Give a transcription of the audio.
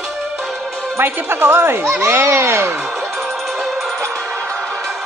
Bay tiếp các cậu ơi. Yeah.